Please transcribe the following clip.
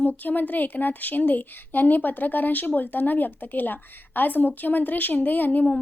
मुख्यमंत्री एकनाथ शिंदे यांनी पत्रकारांशी बोलताना व्यक्त केला. आज मुख्यमंत्री शिंदे यांनी.